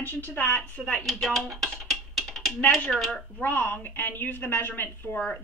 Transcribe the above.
Attention to that so that you don't measure wrong and use the measurement for